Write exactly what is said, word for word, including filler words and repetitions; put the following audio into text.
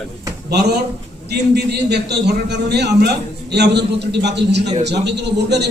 বারোর তিন বিধি ব্যত্যয় ঘটার কারণে আমরা এই আবেদনপত্রটি বাতিল ঘোষণা করছি। আপনি কি বলবেন?